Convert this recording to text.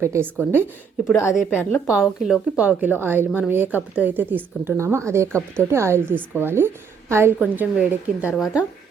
పెట్టేసుకోండి. ఇప్పుడు అదే ప్యాన్లో పావు కిలోకి పావు కిలో ఆయిల్, మనం ఏ కప్పుతో అయితే తీసుకుంటున్నామో అదే కప్పుతోటి ఆయిల్ తీసుకోవాలి. ఆయిల్ కొంచెం వేడెక్కిన తర్వాత